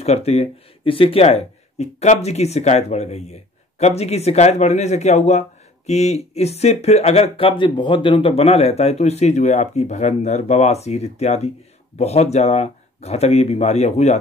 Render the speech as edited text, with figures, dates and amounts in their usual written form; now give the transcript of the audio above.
करते हैं। इससे क्या है कि कब्ज की शिकायत बढ़ गई है। कब्ज की शिकायत बढ़ने से क्या हुआ कि इससे फिर अगर कब्ज बहुत दिनों तक बना रहता है तो इससे जो है आपकी भगंदर, बवासीर इत्यादि बहुत ज़्यादा घातक ये बीमारियां हो जाती।